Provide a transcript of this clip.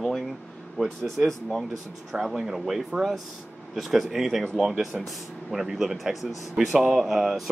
Which this is long distance traveling in a way for us, just because anything is long distance whenever you live in Texas. We saw